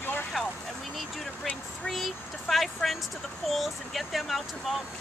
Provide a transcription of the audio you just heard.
Your help, and we need you to bring 3 to 5 friends to the polls and get them out to vote.